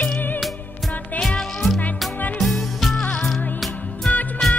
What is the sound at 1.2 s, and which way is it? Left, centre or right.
Music, centre.